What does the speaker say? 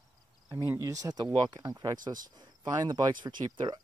I mean, you just have to look on Craigslist, find the bikes for cheap. They're